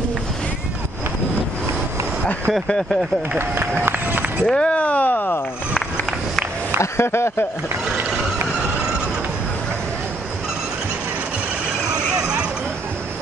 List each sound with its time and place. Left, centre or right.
3.3 s speech: right
4.5 s speech: centre
6.8 s speech: left